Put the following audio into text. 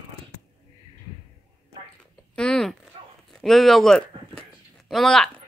Really, really good. Oh my god.